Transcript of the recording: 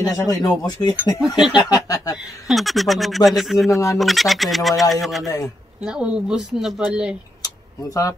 Nasa ko, inubos ko yan eh. Pagbalik na ng anong stop eh, nawala yung ano eh. Naubos na pala eh. Ang sarap.